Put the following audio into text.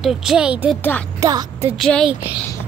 J, the Dr. J.